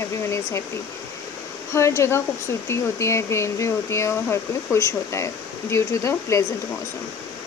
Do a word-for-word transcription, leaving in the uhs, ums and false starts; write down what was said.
Everyone is happy. हर जगह खूबसूरती होती है, ग्रीनरी होती है और हर कोई खुश होता है due to the pleasant मौसम।